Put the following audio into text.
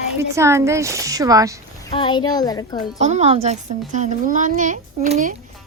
Bir tane de şu var. Ayrı olarak alacağım. Onu mu alacaksın bir tane? Bunlar ne? Mini.